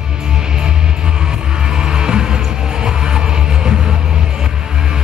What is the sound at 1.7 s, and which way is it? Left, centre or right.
Music, centre.